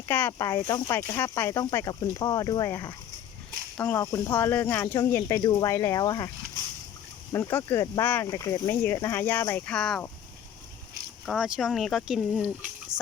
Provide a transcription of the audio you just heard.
กล้าไปต้องไปถ้าไปต้องไปกับคุณพ่อด้วยอะค่ะ ต้องรอคุณพ่อเลิกงานช่วงเย็นไปดูไว้แล้วอะค่ะ มันก็เกิดบ้างแต่เกิดไม่เยอะนะคะหญ้าใบข้าว ก็ช่วงนี้ก็กิน